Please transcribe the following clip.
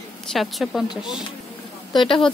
750। তো এটা।